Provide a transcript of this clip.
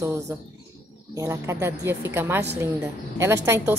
Ela cada dia fica mais linda. Ela está em